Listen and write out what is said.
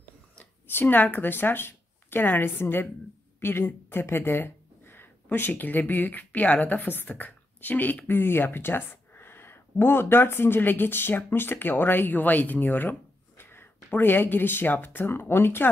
Şimdi arkadaşlar gelen resimde bir tepede bu şekilde büyük, bir arada fıstık. Şimdi ilk büyüğü yapacağız. Bu 4 zincirle geçiş yapmıştık ya, orayı yuva ediniyorum. Buraya giriş yaptım. 12.